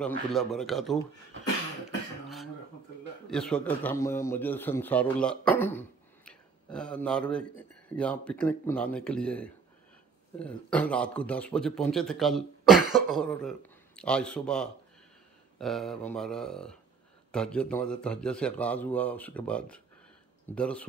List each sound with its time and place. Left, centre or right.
0.0 s a man's voice: centre
2.2 s cough: centre
3.3 s a man's voice: centre